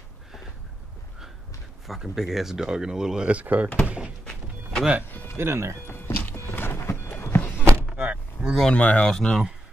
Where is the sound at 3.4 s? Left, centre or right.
Right.